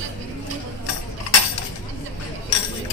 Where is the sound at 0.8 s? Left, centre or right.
Left.